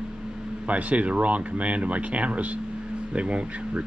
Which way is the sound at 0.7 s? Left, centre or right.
Right.